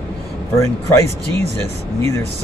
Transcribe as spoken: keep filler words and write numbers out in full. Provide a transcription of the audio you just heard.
For in Christ Jesus neither